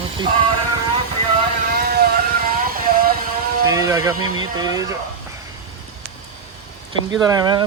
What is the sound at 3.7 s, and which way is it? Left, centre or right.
Speech, centre.